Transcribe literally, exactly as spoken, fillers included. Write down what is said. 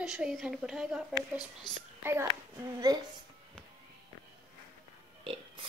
To show you kind of what I got for Christmas. I got this. It's